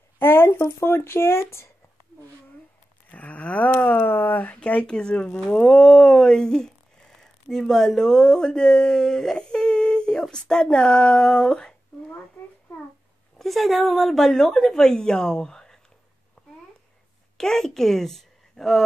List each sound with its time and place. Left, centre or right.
0.2 s speech: left
3.1 s livestock: left
4.0 s speech: left
4.6 s speech: left
5.5 s a woman's voice: centre
13.4 s a woman's voice: centre
16.4 s a sound: centre
17.4 s a woman's voice: centre